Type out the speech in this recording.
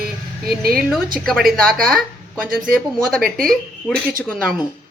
ఈ నీళ్లు చిక్కబడిన దాకా కొంచెం సేపు మూత పెట్టి ఉడికించుకుందాము.